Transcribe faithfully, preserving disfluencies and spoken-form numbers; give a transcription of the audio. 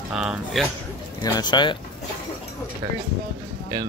Um, yeah, you gonna try it? Okay. In.